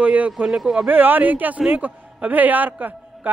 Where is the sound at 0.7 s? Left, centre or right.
Right.